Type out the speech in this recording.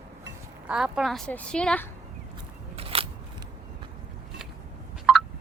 આ આપણા છે સીણા.